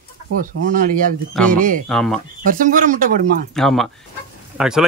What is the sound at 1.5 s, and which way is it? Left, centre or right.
Speech, right.